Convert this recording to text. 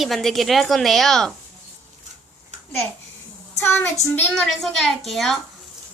만들기를 할 건데요. 네, 처음에 준비물을 소개할게요.